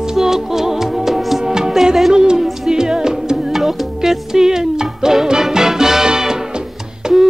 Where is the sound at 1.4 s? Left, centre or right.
Centre.